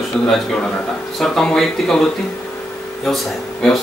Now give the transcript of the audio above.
ವರ್ಷದ ರಾಜಕೀಯ ಒಡನಾಟ. ಸರ್, ತಮ್ಮ ವೈಯಕ್ತಿಕ ವೃತ್ತಿ? ವ್ಯವಸಾಯ. ವ್ಯವಸಾಯ.